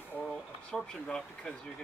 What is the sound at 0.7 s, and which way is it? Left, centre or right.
Speech, centre.